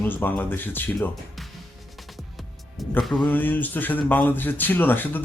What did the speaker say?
ইউনূস বাংলাদেশে ছিল? ডক্টর ইউনূস তো সেদিন বাংলাদেশে ছিল না, সে তো।